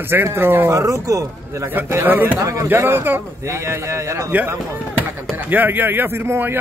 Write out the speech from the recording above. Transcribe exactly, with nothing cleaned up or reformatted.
El centro. Farruco, de la cantera. Farruco. ¿Ya lo adoptó? Sí, ya, ya, ya lo adoptamos. Ya, ya, ya, ya firmó allá.